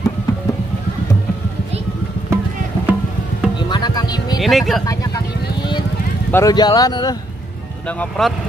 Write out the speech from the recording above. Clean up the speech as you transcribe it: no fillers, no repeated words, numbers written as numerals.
Gimana Kang Imin? Ini katanya Kang Imin. Baru jalan aduh. Udah ngoprot.